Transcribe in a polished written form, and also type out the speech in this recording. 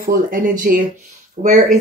Full energy. Where is